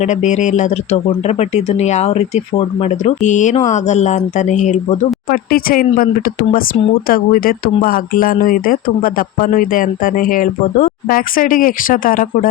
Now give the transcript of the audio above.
ಬೇರೆ ಎಲ್ಲಾದ್ರೂ ತಗೊಂಡ್ರೆ. ಬಟ್ ಇದನ್ನ ಯಾವ ರೀತಿ ಫೋಲ್ಡ್ ಮಾಡಿದ್ರು ಏನೂ ಆಗಲ್ಲ ಅಂತಾನೆ ಹೇಳ್ಬೋದು. ಪಟ್ಟಿ ಚೈನ್ ಬಂದ್ಬಿಟ್ಟು ತುಂಬಾ ಸ್ಮೂತ್ ಆಗೂ ಇದೆ, ತುಂಬಾ ಅಗ್ಲಾನು ಇದೆ, ತುಂಬಾ ದಪ್ಪನೂ ಇದೆ ಅಂತಾನೆ ಹೇಳ್ಬೋದು. ಬ್ಯಾಕ್ ಸೈಡಿಗೆ ಎಕ್ಸ್ಟ್ರಾ ದಾರ ಕೂಡ.